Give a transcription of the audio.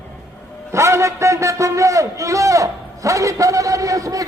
탄핵된 대통령 이거 사기 탄핵 아니겠습니까?